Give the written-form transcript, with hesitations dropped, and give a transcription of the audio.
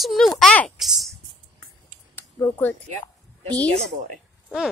Some new X. Real quick. Yep. That's These? A yellow boy.